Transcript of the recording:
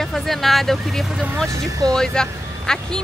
Fazer nada, eu queria fazer um monte de coisa. Aqui em